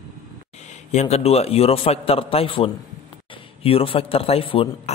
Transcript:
Yang kedua, Eurofighter Typhoon. Eurofighter Typhoon.